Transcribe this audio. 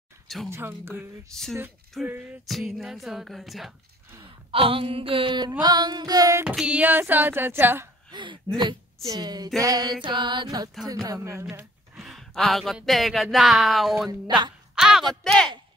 정글 숲을 지나서 가자. 엉글멍글 기어서 자자. 늑대가 나타나면 악어떼가 나온다. 악어떼!